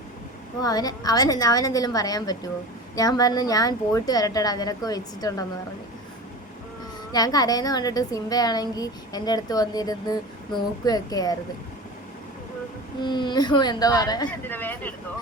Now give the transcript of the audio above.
ഓ, അവനെന്തെങ്കിലും പറയാൻ പറ്റുമോ? ഞാൻ പറഞ്ഞു ഞാൻ പോയിട്ട് വരട്ടെടാ, നിനക്ക് വെച്ചിട്ടുണ്ടെന്ന് പറഞ്ഞു. ഞാൻ കരയുന്ന കണ്ടിട്ട് സിംബയാണെങ്കിൽ എന്റെ അടുത്ത് വന്നിരുന്ന് നോക്കുകയൊക്കെ ആയിരുന്നു. എന്താ പറയാ. എന്തിനാ വേദന എടുത്തോ?